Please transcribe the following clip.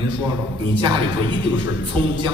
您说说。你家里头一定是葱姜。